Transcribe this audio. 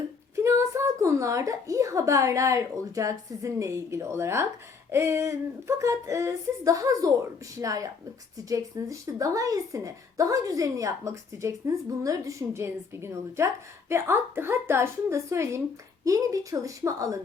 Finansal konularda iyi haberler olacak sizinle ilgili olarak. Fakat siz daha zor bir şeyler yapmak isteyeceksiniz. İşte daha iyisini, daha güzelini yapmak isteyeceksiniz. Bunları düşüneceğiniz bir gün olacak. Ve hatta şunu da söyleyeyim. Yeni bir çalışma alanı.